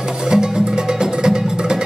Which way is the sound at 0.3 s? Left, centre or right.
Centre.